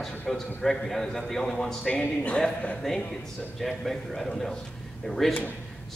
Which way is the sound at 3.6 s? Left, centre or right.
Centre.